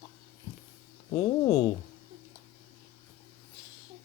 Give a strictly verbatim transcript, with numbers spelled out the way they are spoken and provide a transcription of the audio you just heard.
오.